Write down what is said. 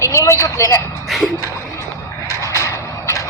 ไอ้นี่ไม่หยุดเลยเนี่ย